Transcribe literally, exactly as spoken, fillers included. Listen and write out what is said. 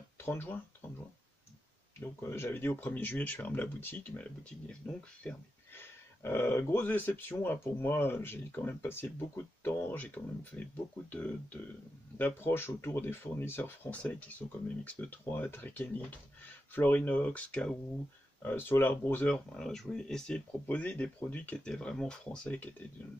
trente juin, trente juin. Donc euh, j'avais dit au premier juillet je ferme la boutique, mais la boutique est donc fermée. Euh, grosse déception hein, pour moi, j'ai quand même passé beaucoup de temps, j'ai quand même fait beaucoup de, de, d'approches autour des fournisseurs français qui sont comme M X P trois, Trekenic, Florinox, K U, euh, Solar Browser. Voilà, je voulais essayer de proposer des produits qui étaient vraiment français, qui étaient d'une